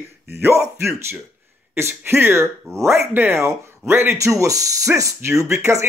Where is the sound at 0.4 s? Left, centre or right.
Right.